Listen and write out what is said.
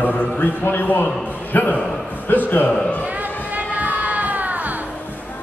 Number 321, Jenna Fiska.